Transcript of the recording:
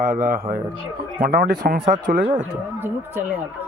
দাওয়া হয় আর কি। মোটামুটি সংসার চলে যায় তো? ঝুট চলে আর কি।